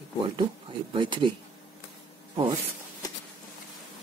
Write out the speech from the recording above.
Equal to 5 by 3, or